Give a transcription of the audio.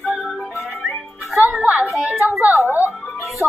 Không quả khế trong rổ. Số.